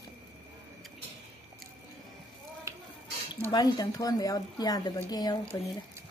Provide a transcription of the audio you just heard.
ꯃꯕꯥꯅꯤꯇꯪ ꯊꯣꯛꯍꯟꯕ ꯌꯥꯗꯕꯒꯤ ꯌꯥꯎꯔꯛꯄꯅꯤꯗ꯫